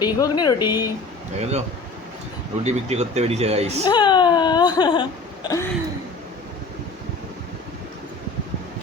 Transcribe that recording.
ঘুগনি রুটি। দেখেছো, রুটি বিক্রি করতে বেরিয়েছে গাইস।